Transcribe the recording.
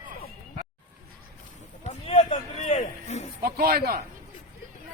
Там нет Андрея! Спокойно!